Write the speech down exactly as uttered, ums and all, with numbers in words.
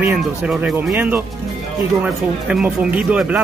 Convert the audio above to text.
Se los recomiendo. Y con el, el mofonguito de plátano.